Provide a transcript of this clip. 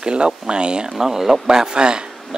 Cái lốc này nó là lốc 3 pha.